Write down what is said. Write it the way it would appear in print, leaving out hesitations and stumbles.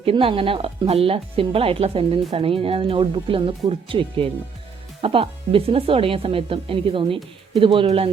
അങ്ങനെ നല്ല സിമ്പിളായിട്ടുള്ള സെൻറ്റൻസ് ആണെങ്കിൽ ഞാനത് നോട്ട്ബുക്കിലൊന്ന് കുറിച്ച് വെക്കുമായിരുന്നു. അപ്പോൾ ബിസിനസ് തുടങ്ങിയ സമയത്തും എനിക്ക് തോന്നി ഇതുപോലുള്ള.